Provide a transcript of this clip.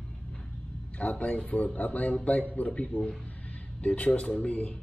I'm thankful for the people that trust in me.